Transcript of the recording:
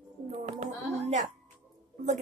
Normal. No. Look.